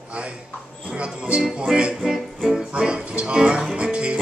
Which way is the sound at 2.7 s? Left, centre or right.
Centre.